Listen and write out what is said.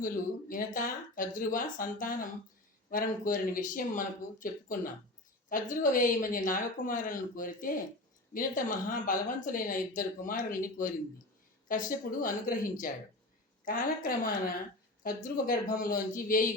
వినత, కద్రువ సంతానం వరం కోరిన విషయం మనకు చెప్పుకున్నాం. కద్రువ 1000 మంది నాగకుమారులను కోరితే వినత మహాబలవంతులైన ఇద్దరు కుమారుల్ని కోరింది. కశ్యపుడు అనుగ్రహించాడు. కాలక్రమాన కద్రువ గర్భంలోంచి 1000